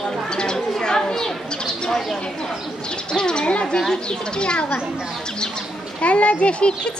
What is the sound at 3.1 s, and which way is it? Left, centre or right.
A child's voice, left.